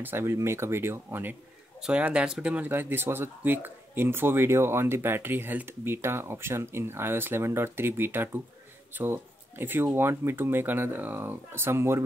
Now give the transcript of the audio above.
I will make a video on it. So yeah, that's pretty much guys. This was a quick info video on the battery health beta option in iOS 11.3 beta 2. So if you want me to make another some more